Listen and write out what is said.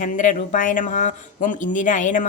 చంద్రరూపాయ నమః. ఓం ఇందిరాయ నమః.